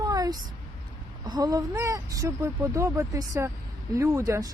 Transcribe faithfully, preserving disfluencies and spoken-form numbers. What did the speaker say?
Головне, щоб подобатися людям.